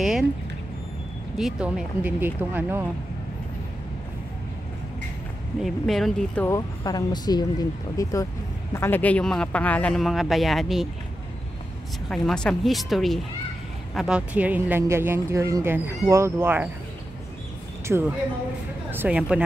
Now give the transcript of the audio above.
Dito, meron din ditong ano. Meron dito, parang museum din to. Dito, nakalagay yung mga pangalan ng mga bayani. Saka yung mga some history about here in Lingayen during the World War II. So, yan po na.